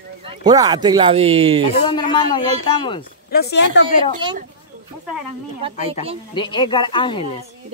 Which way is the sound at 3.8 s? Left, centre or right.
Centre.